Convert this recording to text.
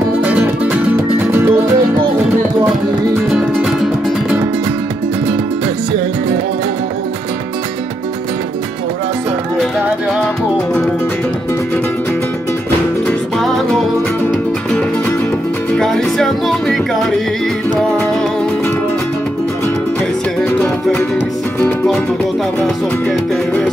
Yo tengo junto a mí. Me siento tu corazón llena de amor, tus manos acariciando mi carita. Me siento feliz cuando yo te abrazo, que te beso.